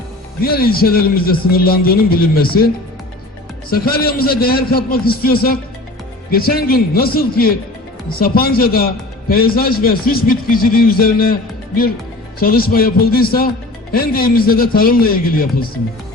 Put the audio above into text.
Diğer ilçelerimizde sınırlandığının bilinmesi. Sakarya'mıza değer katmak istiyorsak, geçen gün nasıl ki Sapanca'da peyzaj ve süs bitkiciliği üzerine bir çalışma yapıldıysa, Hendek'imizde de tarımla ilgili yapılsın.